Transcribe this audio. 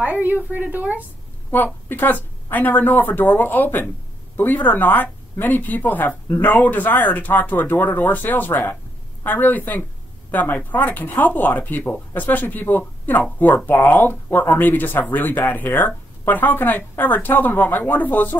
Why are you afraid of doors? Well, because I never know if a door will open. Believe it or not, many people have no desire to talk to a door-to-door sales rat. I really think that my product can help a lot of people, especially people, you know, who are bald or maybe just have really bad hair. But how can I ever tell them about my wonderful